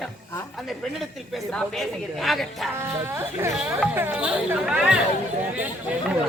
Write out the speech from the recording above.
அந்த பெண்ணிடத்தில் பேச. நான் பேசுகிறேன். ஆகட்டும்.